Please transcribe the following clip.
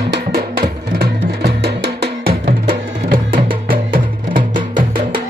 (no speech)